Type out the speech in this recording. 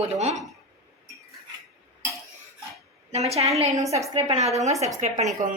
போதும். நம்ம சேனலை இன்னும் சப்ஸ்கிரைப் பண்ணாதவங்க சப்ஸ்கிரைப் பண்ணிக்கோங்க.